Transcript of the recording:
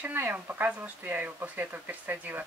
Я вам показывала, что я ее после этого пересадила.